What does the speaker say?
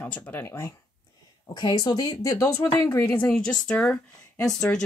Counter, but anyway. Okay, so those were the ingredients, and you just stir and stir.